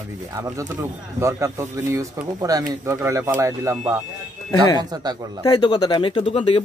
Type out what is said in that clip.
আমার যতটুকু দরকার ততদিন ইউজ করবো, পরে আমি দরকার হলে পালাই দিলাম বা যা মন চায় তা করলাম। তাই তো কথাটা। আমি একটা দোকান থেকে।